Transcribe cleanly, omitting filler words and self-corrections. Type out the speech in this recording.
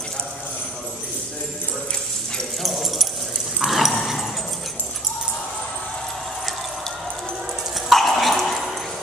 Tatiana's mother, Kate, said you were. You said no, but I